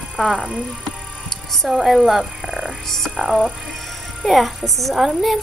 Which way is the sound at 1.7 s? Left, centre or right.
Centre.